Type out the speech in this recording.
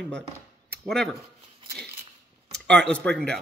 But whatever. All right, let's break them down.